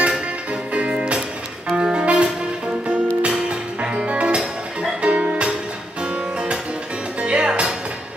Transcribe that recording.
Yeah.